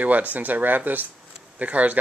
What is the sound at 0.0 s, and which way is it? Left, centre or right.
Speech, right.